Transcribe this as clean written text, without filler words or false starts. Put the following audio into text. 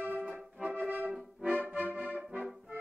(no speech)